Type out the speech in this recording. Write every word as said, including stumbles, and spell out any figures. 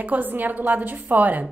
A cozinha era do lado de fora.